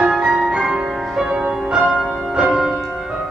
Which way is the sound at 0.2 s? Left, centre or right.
Centre.